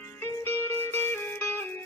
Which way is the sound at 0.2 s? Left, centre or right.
Left.